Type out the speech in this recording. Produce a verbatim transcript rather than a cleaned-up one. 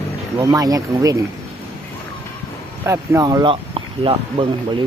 บ่มายังกังเว้น แป๊บน้องเลาะเลาะเบิงบริ